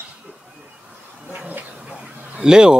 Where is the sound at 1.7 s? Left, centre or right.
Right.